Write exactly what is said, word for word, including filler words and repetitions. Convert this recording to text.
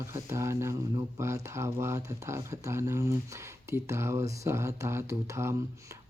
คตานังอนุปาทาวาตถาคตานังทิตาวสาธาตุธรรม